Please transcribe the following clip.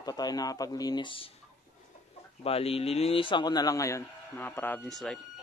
Pa tayo nakapaglinis. Bali, lilinisan ko na lang ngayon, mga province life.